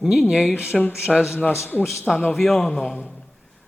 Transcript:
Niniejszym przez nas ustanowioną.